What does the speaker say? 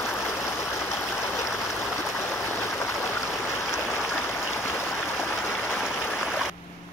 (no speech)